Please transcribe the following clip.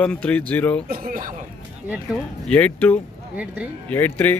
130 82 82 83 83.